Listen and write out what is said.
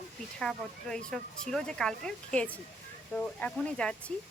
পিঠাপত্র এইসব ছিল যে কালকে খেয়েছি, তো এখনই যাচ্ছি।